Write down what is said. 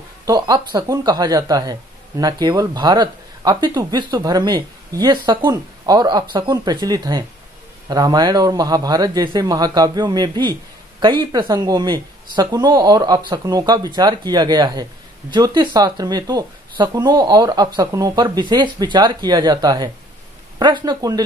तो अपशकुन कहा जाता है। न केवल भारत अपितु विश्व भर में ये शकुन और अपशकुन प्रचलित हैं। रामायण और महाभारत जैसे महाकाव्यों में भी कई प्रसंगों में शकुनों और अपशकुनों का विचार किया गया है। ज्योतिष शास्त्र में तो शकुनों और अपशकुनों पर विशेष विचार किया जाता है। प्रश्न कुंडली।